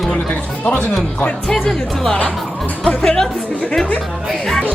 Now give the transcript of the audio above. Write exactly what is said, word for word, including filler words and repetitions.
원래 되게 정 떨어지는 거 아니야? 그 체준 유튜브 알아? 그 밸런스.